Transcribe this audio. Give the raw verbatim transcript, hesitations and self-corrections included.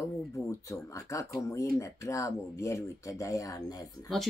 Bucom, a kako mu ime pravo, vjerujte da ja ne znam. Znači,